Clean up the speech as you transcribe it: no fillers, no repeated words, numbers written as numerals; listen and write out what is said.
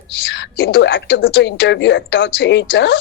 কিন্তু একটা দুটো ইন্টারভিউ, একটা হচ্ছে এইটা।